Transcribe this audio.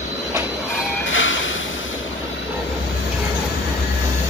(no speech)